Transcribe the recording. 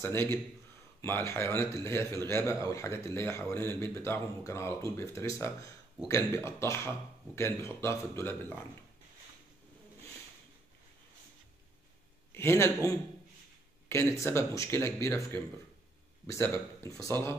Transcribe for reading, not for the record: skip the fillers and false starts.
السناجب، مع الحيوانات اللي هي في الغابة أو الحاجات اللي هي حوالين البيت بتاعهم، وكان على طول بيفترسها وكان بيقطعها وكان بيحطها في الدولاب اللي عنده. هنا الأم كانت سبب مشكلة كبيرة في كيمبر بسبب انفصالها.